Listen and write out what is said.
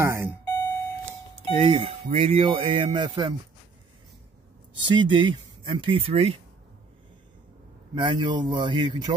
Okay, radio, AM, FM, CD, MP3, manual heater control.